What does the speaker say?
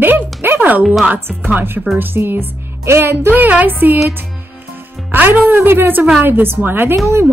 They've had lots of controversies, and the way I see it, I don't know if they're gonna survive this one. I think only